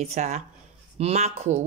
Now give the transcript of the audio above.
Marco.